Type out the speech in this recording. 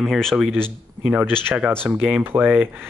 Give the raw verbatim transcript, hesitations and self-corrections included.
Here so we can just, you know, just check out some gameplay.